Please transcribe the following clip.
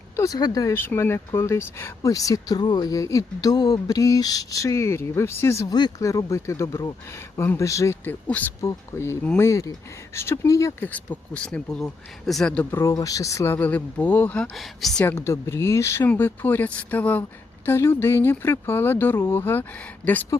То згадаєш мене колись, ви всі троє, і добрі, і щирі, ви всі звикли робити добро. Вам би жити у спокої, мирі, щоб ніяких спокус не було. За добро ваше славили Бога, всяк добрішим би поряд ставав, та людині припала дорога, де спокуса.